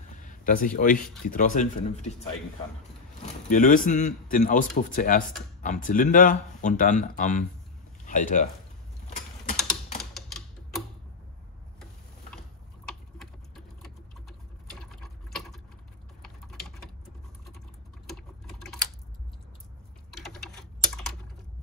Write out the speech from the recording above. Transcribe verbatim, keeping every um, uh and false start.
dass ich euch die Drosseln vernünftig zeigen kann. Wir lösen den Auspuff zuerst am Zylinder und dann am Halter.